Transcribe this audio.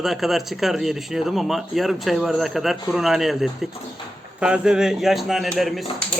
Kadar çıkar diye düşünüyordum ama yarım çay bardağı kadar kuru nane elde ettik. Taze ve yaş nanelerimiz.